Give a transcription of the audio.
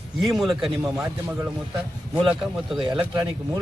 ಈ ಮೂಲಕ ನಿಮ್ಮ ಮಾಧ್ಯಮಗಳ ಮೂಲಕ ಮತ್ತು ಎಲೆಕ್ಟ್ರಾನಿಕ್ ಮೂಲಕ.